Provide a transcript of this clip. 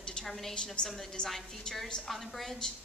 Determination of some of the design features on the bridge.